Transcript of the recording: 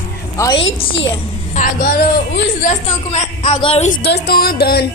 Olha, tia. Agora os dois estão andando.